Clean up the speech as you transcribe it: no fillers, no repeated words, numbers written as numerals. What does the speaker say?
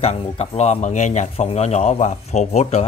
Cần một cặp loa mà nghe nhạc phòng nhỏ nhỏ và hỗ trợ.